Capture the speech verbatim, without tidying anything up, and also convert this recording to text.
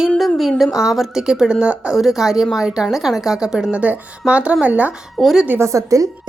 വീണ്ടും വീണ്ടും ആവർത്തിക്കപ്പെടുന്ന ഒരു കാര്യമായിട്ടാണ് കണക്കാക്കപ്പെടുന്നത്. മാത്രമല്ല, ഒരു ദിവസത്തിൽ.